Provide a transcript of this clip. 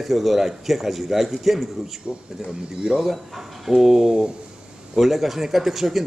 Θεοδωράκη και Χατζηδάκη και Μικρούτσικο με την πυρόγα, ο Λέκας είναι κάτι εξωκίνητο.